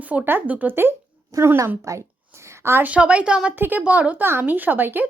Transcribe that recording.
ফোঁটা দুটোতেই প্রণাম পাই। আর সবাই তো আমার থেকে বড়, তো আমি সবাইকে।